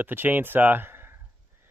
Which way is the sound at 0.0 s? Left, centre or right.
Right.